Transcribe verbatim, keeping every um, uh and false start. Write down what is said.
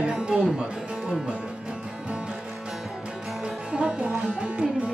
Olmadı, olmadı efendim. Rahat olanda derin.